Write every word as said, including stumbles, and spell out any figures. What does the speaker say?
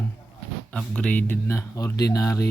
Upgraded na. Ordinary.